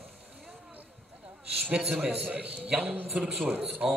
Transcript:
Spitzenmäßig Jan-Philipp Schulz.